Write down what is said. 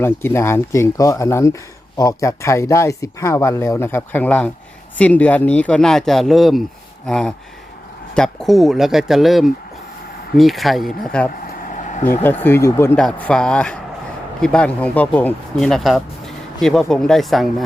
ลังกินอาหารเก่งก็อันนั้นออกจากไข่ได้ 15 วันแล้วนะครับ ข้างล่าง สิ้นเดือนนี้ก็น่าจะเริ่ม จับคู่แล้วก็จะเริ่ม มีไข่นะครับ นี่ก็คืออยู่บนดาดฟ้า ที่บ้านของพ่อพงษ์นี่นะครับ ที่พ่อพงษ์ได้สั่งมา